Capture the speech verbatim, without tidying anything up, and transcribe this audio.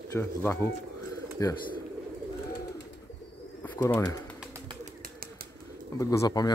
Z dachu jest. W koronie. Dlatego zapamiętam.